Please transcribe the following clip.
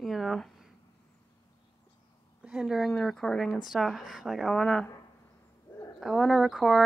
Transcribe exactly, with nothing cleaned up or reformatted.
You know, hindering the recording and stuff. Like, I wanna, I wanna record.